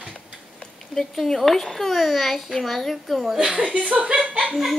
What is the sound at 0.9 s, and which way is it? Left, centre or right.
A child's voice, centre.